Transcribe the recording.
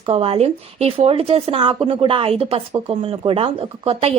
ఈ ఫోల్డ్ చేసిన ఆకును కూడా 5 పసుపు కొమ్ములను కూడా ఒక కొత్త